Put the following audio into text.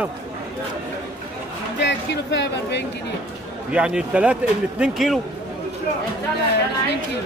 ده الكيلو فيها ب 40 جنيه. يعني الثلاثة الاثنين كيلو؟ 2 كيلو.